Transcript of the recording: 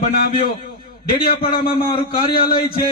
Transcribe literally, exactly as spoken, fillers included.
બનાવ્યો. ડેડિયાપાડામાં મારું કાર્યાલય છે.